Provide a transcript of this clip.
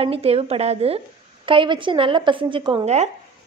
தண்ணி தேவைப்படாது. கை வச்சு நல்லா பிசைஞ்சுக்கோங்க.